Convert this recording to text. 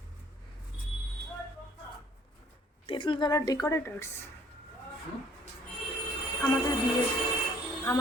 তেঁতুলতলার decorators আমাদের বিয়ের।